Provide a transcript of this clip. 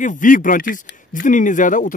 Week branches जितनी ज़्यादा उतना।